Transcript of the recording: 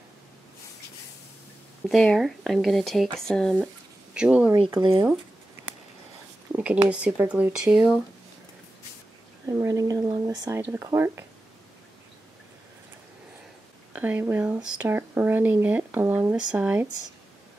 There, I'm going to take some jewelry glue. You can use super glue too. I'm running it along the side of the cork. I will start running it along the sides.